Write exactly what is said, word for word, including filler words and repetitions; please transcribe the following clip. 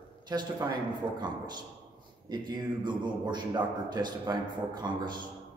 Testifying before Congress. If you Google abortion doctor testifying before Congress,